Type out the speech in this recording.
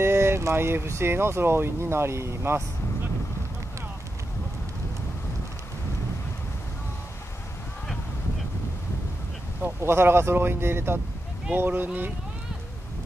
マイ FC のスローインになります。小笠原がスローインで入れたボールに。